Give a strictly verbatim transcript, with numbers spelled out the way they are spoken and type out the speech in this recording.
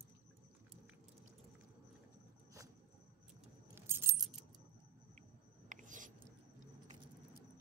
(no speech)